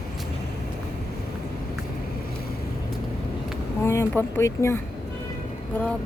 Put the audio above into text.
Oh, yan pampuit niya. Grabe.